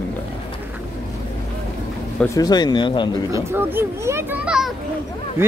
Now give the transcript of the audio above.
줄 서 있네요, 사람들, 그죠? 저기 위에 좀 봐도 되죠? 위에.